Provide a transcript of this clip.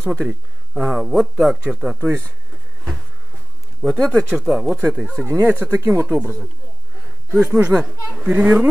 Смотреть. Ага, вот так черта. То есть вот эта черта вот с этой соединяется таким вот образом. То есть нужно перевернуть.